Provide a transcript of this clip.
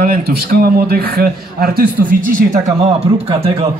Talentów, Szkoła Młodych Artystów i dzisiaj taka mała próbka tego,